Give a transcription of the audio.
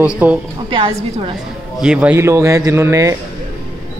दोस्तों, और प्याज भी थोड़ा सा। ये वही लोग हैं जिन्होंने।